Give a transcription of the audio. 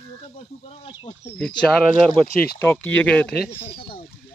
ये 4000 बच्चे स्टॉक किए गए थे।